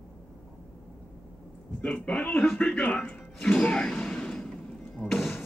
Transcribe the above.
The battle has begun. Fight!